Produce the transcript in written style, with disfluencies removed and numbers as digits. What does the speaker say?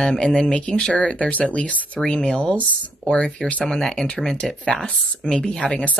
And then making sure there's at least 3 meals, or if you're someone that intermittent fasts, maybe having a